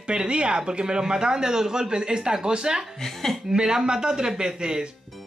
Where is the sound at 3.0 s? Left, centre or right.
Centre.